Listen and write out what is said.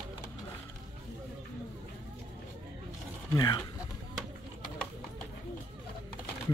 Yeah.